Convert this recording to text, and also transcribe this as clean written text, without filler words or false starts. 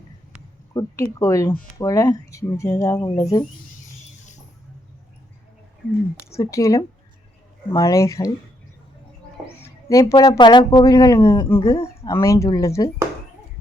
குட்டி கோவில் போல சின்ன சின்னதாக உள்ளது. சுற்றிலும் மலைகள். இதே போல் பல கோவில்கள் இங்கு அமைந்துள்ளது.